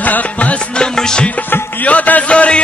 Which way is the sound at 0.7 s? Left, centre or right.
Centre.